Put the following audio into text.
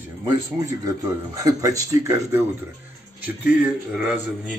Мы смузи готовим почти каждое утро. 4 раза в неделю.